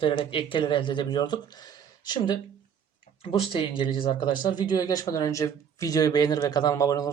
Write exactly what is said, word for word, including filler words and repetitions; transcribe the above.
Vererek ek gelir elde edebiliyorduk. Şimdi bu siteyi inceleyeceğiz arkadaşlar. Videoya geçmeden önce videoyu beğenir ve kanalıma abone.